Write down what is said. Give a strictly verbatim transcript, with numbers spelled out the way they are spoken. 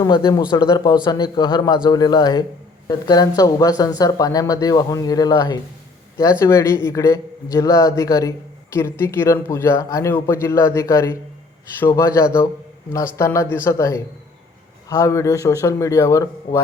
मध्ये मुसळधार पावसाने कहर माजवलेला आहे. शेतकऱ्यांचा उभा संसार पाण्यामध्ये वाहून गेलेला आहे. त्याचवेळी इकडे जिल्हाधिकारी कीर्ती किरण पूजा आणि उपजिल्हाधिकारी शोभा जाधव नाचताना दिसत आहे. हा व्हिडिओ सोशल मीडियावर.